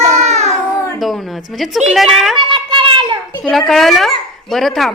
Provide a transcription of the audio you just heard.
दोनच. म्हणजे चुकलं ना? तुला कळालं? बरं, थांब.